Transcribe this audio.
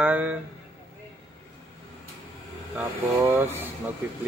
Tapos, magpi-flip.